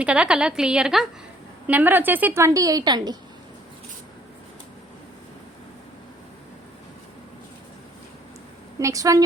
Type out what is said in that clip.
కదా కలర్ క్లియర్గా. నెంబర్ వచ్చేసి 28 అండి. Next one.